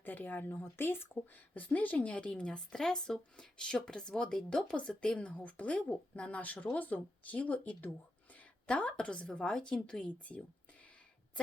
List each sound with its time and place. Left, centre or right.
0.0 s speech: left
1.5 s speech: left
2.7 s a woman's voice: centre